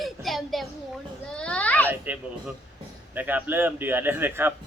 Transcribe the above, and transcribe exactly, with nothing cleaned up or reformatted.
เต็มเต็มหูหนูเลย อะไรเต็มหู นะครับ เริ่มเดือดแล้วนะครับ